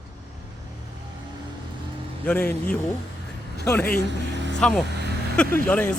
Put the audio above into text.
연예인 2호, 연예인 3호, 연예인.